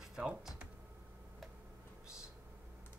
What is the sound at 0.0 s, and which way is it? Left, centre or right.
Computer keyboard, centre.